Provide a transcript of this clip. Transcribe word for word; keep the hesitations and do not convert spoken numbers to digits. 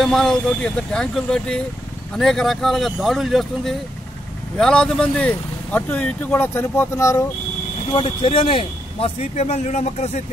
విమానాలతోటి, యుద్ధ ట్యాంకులతోటి అనేక రకాలుగా దాడులు చేస్తుంది. వేలాది మంది అటు ఇటు కూడా చనిపోతున్నారు. ఇటువంటి చర్యని మా CPML new democracy.